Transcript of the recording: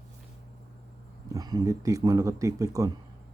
อ่ะ มันได้ติ๊กมาแล้วก็ติ๊กไปก่อน